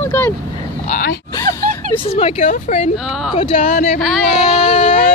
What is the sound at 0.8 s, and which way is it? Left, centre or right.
Grunt, left.